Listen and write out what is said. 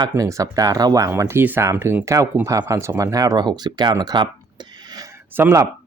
1 สัปดาห์ระหว่างวันที่ 3 ถึง 9 กุมภาพันธ์ 2569 นะครับ สำหรับ